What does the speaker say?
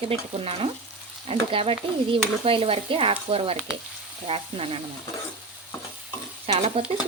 పెట్టుకున్నాను. కాబట్టి ఇది ఉల్లిపాయల వరకే, ఆకుకూర వరకే వేస్తున్నాను అనమాట. చాలా పోతే.